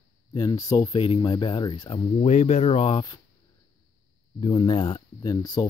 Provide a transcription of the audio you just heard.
than sulfating my batteries. I'm way better off doing that than